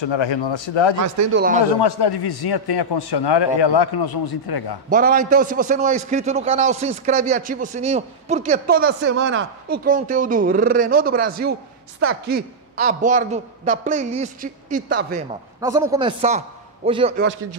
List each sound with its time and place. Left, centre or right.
0.0 s speech: left
0.9 s speech: right
1.3 s speech: centre
1.8 s a man's voice: left
4.8 s a man's voice: centre